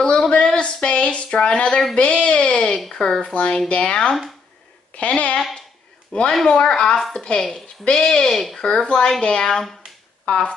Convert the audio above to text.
A little bit of a space, draw another big curved line down, connect, one more off the page. Big curved line down, off.